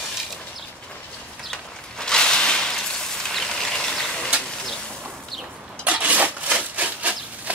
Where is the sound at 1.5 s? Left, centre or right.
Centre.